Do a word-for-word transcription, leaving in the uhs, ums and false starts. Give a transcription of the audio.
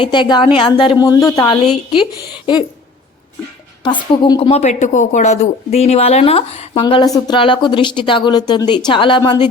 అయితే కానీ అందరి ముందు తాళికి పసుపు కుంకుమ పెట్టుకోకూడదు. దీని వలన మంగళసూత్రాలకు దృష్టి తగులుతుంది. చాలామంది.